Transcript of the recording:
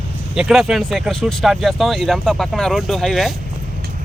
ఇక్కడ ఫ్రెండ్స్, ఇక్కడ shoot start చేస్తాం. ఇదంతా పక్కన రోడ్డు హైవే.